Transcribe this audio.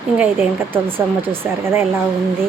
ఇంకా ఇది ఇంకా తులసమ్మ చూసారు కదా ఎలా ఉంది.